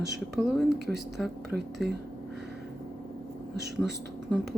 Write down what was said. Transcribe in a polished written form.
Нашої половинки ось так пройти нашу наступну.